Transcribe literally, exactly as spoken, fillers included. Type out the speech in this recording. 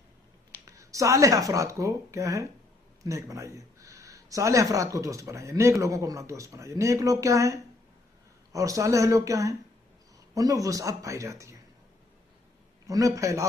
सालेह अफराद को क्या है, नेक बनाइए, सालेह अफराद को दोस्त बनाइए, नेक लोगों को अपना दोस्त बनाइए। नेक लोग क्या हैं और सालेह लोग क्या हैं? उनमें वुसअत पाई जाती है, उनमें फैलाव।